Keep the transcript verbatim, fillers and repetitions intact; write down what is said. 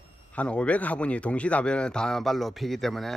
한 오백 화분이 동시다발로 피기 때문에.